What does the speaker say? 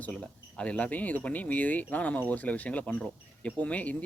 சொல்லலை. அது எல்லாத்தையும் இது பண்ணி மீறி தான் நம்ம ஒரு சில விஷயங்களை பண்ணுறோம். எப்போவுமே இந்திய.